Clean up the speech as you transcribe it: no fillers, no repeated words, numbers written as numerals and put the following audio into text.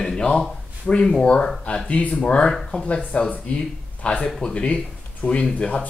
는요, these more complex cells, 이 다세포들이 joined.